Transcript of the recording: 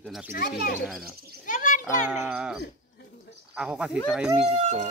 Na Pilipino na ano. Ako kasi, tsaka yung misis ko,